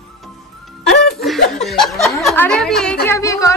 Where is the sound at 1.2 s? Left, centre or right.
Centre.